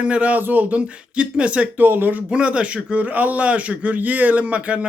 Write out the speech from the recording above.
Razı oldun. Gitmesek de olur. Buna da şükür. Allah'a şükür. Yiyelim makarna.